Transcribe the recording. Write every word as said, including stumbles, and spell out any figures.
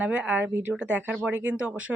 আর ভিডিওটা দেখার পরে কিন্তু অবশ্যই।